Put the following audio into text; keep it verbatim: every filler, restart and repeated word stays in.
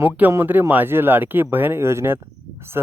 मुख्यमंत्री माझी लाडकी बहीण योजनेत.